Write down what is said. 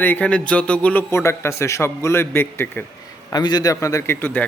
এখানে যতগুলো প্রোডাক্ট আছে সবগুলোই বেকটেকের। আমি যদি আপনাদেরকে একটু।